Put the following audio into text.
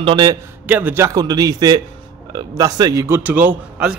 On it, get the jack underneath it, that's it, you're good to go. As you